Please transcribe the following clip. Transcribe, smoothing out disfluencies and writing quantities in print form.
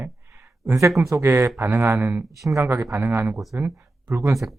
은색 금속에 반응하는, 신감각에 반응하는 곳은 붉은색.